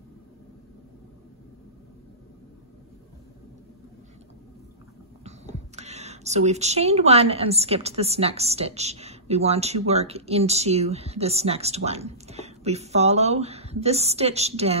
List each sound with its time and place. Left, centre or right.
5.8 s speech: right